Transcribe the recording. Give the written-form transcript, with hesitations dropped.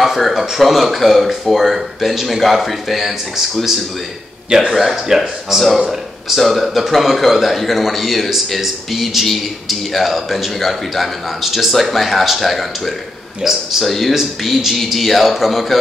Offer a promo code for Benjamin Godfrey fans exclusively. Yes. Correct? Yes. So the promo code that you're going to want to use is BGDL, Benjamin Godfrey Diamond Lounge, just like my hashtag on Twitter. Yes. So use BGDL promo code.